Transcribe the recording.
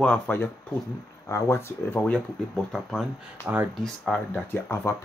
Off a yuh pudding or whatsoever weh yuh put di butter pan or this or that, yuh have a